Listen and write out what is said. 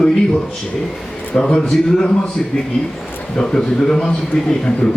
তৈরি হচ্ছে, তখন জিল্লুর রহমান সিদ্দিকী, ডক্টর জিল্লুর রহমান সিদ্দিকী এখানকার।